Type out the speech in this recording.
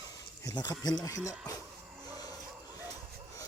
เห็นแล้วครับ เห็นแล้ว เห็นแล้ว